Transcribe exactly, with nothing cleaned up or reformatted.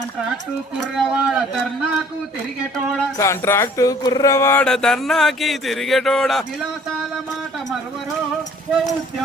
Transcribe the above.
Contract కుర్రవాడ ధర్నాకు తిరిగేటోడ. Contract కుర్రవాడ ధర్నాకి తిరిగేటోడా. విలాసాల మాట మరువరో ఓ.